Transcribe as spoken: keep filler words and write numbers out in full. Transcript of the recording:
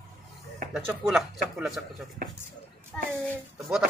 ल चक्कु ला चक्कु ला चक्कु चक्कु। तो बोतल।